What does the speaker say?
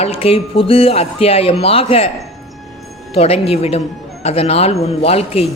வாழ்க்கை புது அத்தியாயமாக தொடங்கிவிடும். அதனால் உன் வாழ்க்கை.